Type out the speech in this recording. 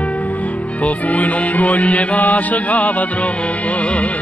Po' fuje nu 'mbruoglio 'e vase ca ve trova.